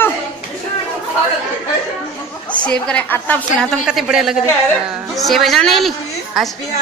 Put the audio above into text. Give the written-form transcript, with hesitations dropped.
Save करें। और तब सुना तुम कति बढ़िया लग रहे। सेब जाने ली। आज।